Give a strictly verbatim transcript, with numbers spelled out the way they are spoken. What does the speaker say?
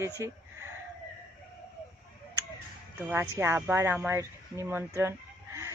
গেছি। তো আজকে আবার আমার নিমন্ত্রণ।